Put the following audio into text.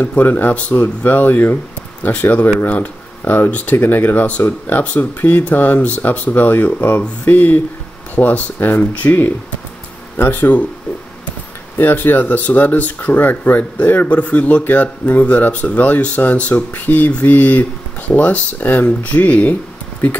Put an absolute value, actually other way around, just take the negative out, so absolute P times absolute value of V plus mg. Actually, yeah, so that is correct right there, but if we look at, remove that absolute value sign, so PV plus mg becomes